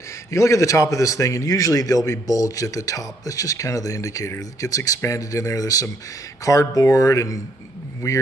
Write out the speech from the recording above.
You can look at the top of this thing, and usually they'll be bulged at the top. That's just kind of the indicator. It gets expanded in there. There's some cardboard and weird.